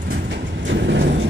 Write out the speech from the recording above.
(no speech)